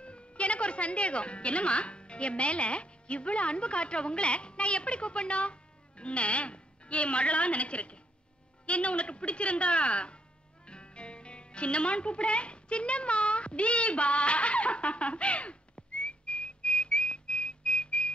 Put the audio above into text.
எனக்கு ஒரு சந்தேகம். என்னம்மா? என் மேல இவ்வளவு அன்பு காட்டுற உங்களை நான் எப்படி கூப்பிடணும்? உன்னை என் மகளா நினைச்சிருக்கேன். என்ன உனக்கு பிடிச்சிருந்தா சின்னம்மான்னு கூப்பிட. சின்னம்மா. தீபா.